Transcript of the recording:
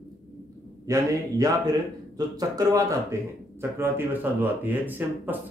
यानी या फिर जो चक्रवात आते हैं, चक्रवाती वर्षा जो आती है जिसे हम